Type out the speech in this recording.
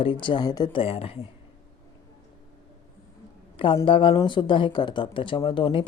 भरीत जे आहे ते तयार आहे. कांदा घालूनसुद्धा हे करतात, त्याच्यामुळे दोन्ही.